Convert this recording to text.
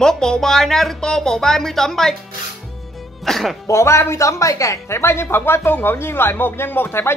Một bộ bài Naruto, bộ 38 bay. Bộ 38 bay cạc, thẻ bay nhân phẩm waifu ngẫu nhiên loại 1 x 1, thẻ bay.